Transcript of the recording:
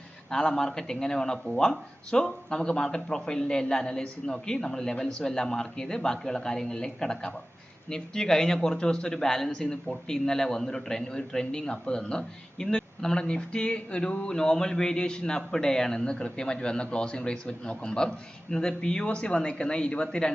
നാളെ മാർക്കറ്റ് എങ്ങനെ വേണോ പോവാം. സോ നമുക്ക് മാർക്കറ്റ് പ്രൊഫൈലിന്റെ എല്ലാ അനലൈസിസ് നോക്കി നമ്മൾ ലെവൽസും എല്ലാം മാർക്ക് ചെയ്ത് ബാക്കിയുള്ള കാര്യങ്ങളിലേക്ക് കടക്കാം. നിഫ്റ്റി കഴിഞ്ഞ കുറച്ച് ദിവസത്തെ ഒരു ബാലൻസ് നിന്ന് പൊട്ടി ഇന്നലെ വന്നൊരു ട്രെൻഡിങ് അപ്പ് തന്നു. ഇന്ന് നമ്മുടെ നിഫ്റ്റി ഒരു normal variation up day ആണ്. ഇന്ന് കൃത്യമായിട്ട് വന്ന ക്ലോസിംഗ് പ്രൈസ് വെച്ച് നോക്കുമ്പം ഇന്നത്തെ POC വന്നിരിക്കുന്ന 22.